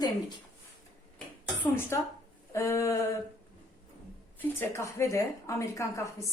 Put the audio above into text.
Demlik. Sonuçta filtre kahve de Amerikan kahvesi.